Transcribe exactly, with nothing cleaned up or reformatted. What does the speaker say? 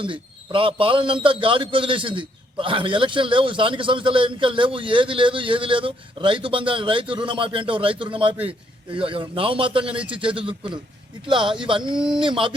ప్రా- పాలనంతా గాడికి వదిలేసింది. ఎలక్షన్ లేవు, స్థానిక సంస్థల ఎన్నికలు లేవు, ఏది లేదు, ఏది లేదు. రైతు బంధ, రైతు రుణమాఫీ అంటే రైతు రుణమాఫీ నామమాత్రంగానే ఇచ్చి చేతులు దులుపుకున్నారు. ఇట్లా ఇవన్నీ మభ్య.